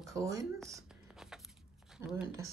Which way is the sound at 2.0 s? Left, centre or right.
Centre.